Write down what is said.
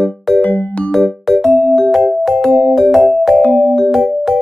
(no speech)